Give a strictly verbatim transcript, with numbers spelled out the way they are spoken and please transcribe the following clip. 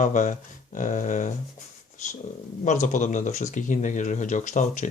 E, bardzo podobne do wszystkich innych, jeżeli chodzi o kształt, czyli.